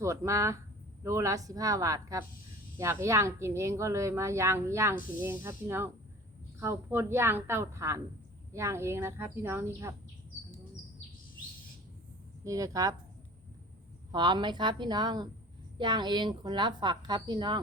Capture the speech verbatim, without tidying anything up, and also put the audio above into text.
สดมาโลละสิบห้าบาทครับ อยากย่างกินเองก็เลยมาย่างย่างกินเองครับพี่น้อง ข้าวโพดย่างเต้าถ่านย่างเองนะครับ พี่น้องนี่ครับ นี่เลยครับ หอมไหมครับ พี่น้อง ย่างเองคนละฝักครับพี่น้อง